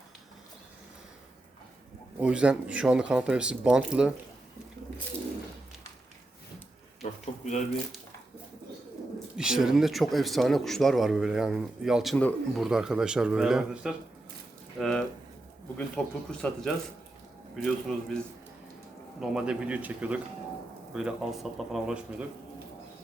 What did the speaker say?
O yüzden şu anda kanatlar hepsi bantlı. Bak çok güzel bir İşlerinde çok efsane kuşlar var böyle. Yani Yalçın da burada arkadaşlar böyle. Merhaba arkadaşlar. Bugün toplu kuş satacağız. Biliyorsunuz biz normalde video çekiyorduk. Böyle al satla falan uğraşmıyorduk.